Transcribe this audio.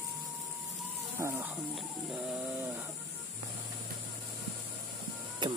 Alhamdulillah.